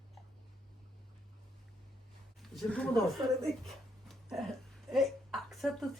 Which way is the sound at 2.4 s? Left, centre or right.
Centre.